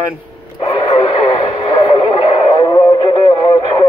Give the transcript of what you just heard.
Roger there, March.